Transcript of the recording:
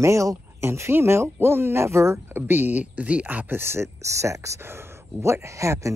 Male and female will never be the opposite sex. What happened?